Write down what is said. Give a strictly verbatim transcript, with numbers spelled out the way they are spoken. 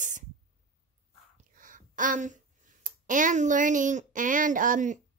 Um, and learning and um.